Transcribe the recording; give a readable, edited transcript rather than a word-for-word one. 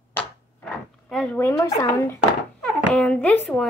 That has way more sound. And this one.